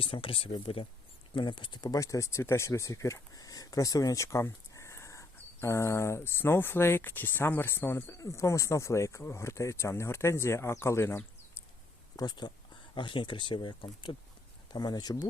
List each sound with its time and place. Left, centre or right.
0.1 s speech: left
2.0 s speech: left
8.2 s speech: left
12.1 s speech: left
12.9 s speech: left
14.7 s speech: left